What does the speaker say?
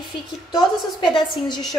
Verifique todos os pedacinhos de